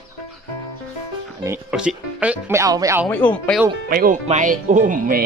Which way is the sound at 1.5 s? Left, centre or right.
Centre.